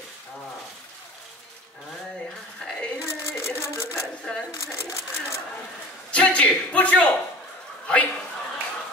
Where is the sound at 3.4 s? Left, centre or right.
Left.